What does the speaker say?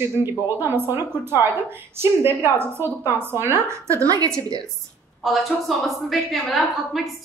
Gibi oldu ama sonra kurtardım. Şimdi birazcık soğuduktan sonra tadıma geçebiliriz. Valla çok soğumasını bekleyemeden tatmak istiyorum.